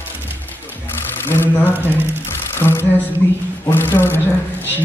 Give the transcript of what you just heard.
내 눈앞에 Come dance with me. 오늘 떠나자.